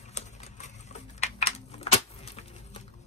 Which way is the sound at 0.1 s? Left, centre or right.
Centre.